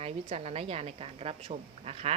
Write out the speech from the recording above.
วิจารณญาณในการรับชมนะคะ